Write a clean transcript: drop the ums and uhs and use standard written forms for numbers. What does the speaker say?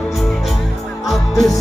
A ty.